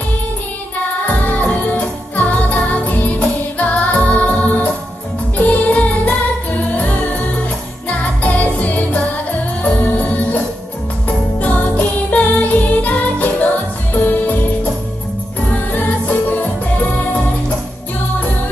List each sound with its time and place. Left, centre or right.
1.0 s music: left